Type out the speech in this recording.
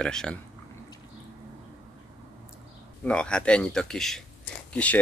Na, hát ennyit a kis kísérletről.